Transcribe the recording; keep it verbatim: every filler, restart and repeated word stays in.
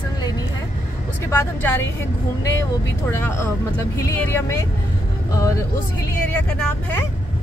लेनी है। उसके बाद हम जा रहे हैं घूमने, वो भी थोड़ा आ, मतलब हिली एरिया में, और उस हिली एरिया का नाम है।